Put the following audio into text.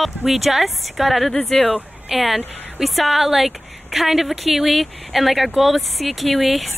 We just got out of the zoo and we saw like kind of a kiwi, and like our goal was to see a kiwi.